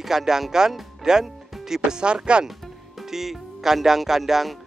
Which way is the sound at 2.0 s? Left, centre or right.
Right.